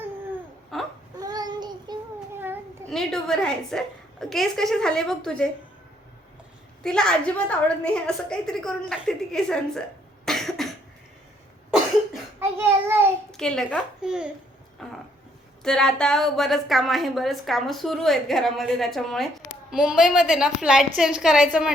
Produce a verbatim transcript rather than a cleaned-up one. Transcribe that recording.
हं? नीट उभं राहायचं. केस कसे झाले बघ तुझे. तिला अजिबात आवडत नाही, असं काहीतरी करून टाकते ती केसांचं. केलं का? हां. तर आता बरंच काम आहे, बरंच कामं सुरू आहेत घरामध्ये. त्याच्यामुळे मुंबईमध्ये ना फ्लॅट चेंज करायचं.